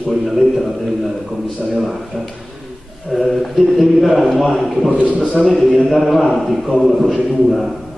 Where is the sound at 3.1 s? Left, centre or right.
Centre.